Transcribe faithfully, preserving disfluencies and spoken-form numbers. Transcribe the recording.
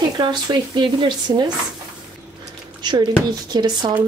Tekrar su ekleyebilirsiniz. Şöyle bir iki kere sallayayım.